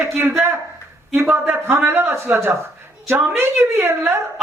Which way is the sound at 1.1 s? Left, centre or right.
Right.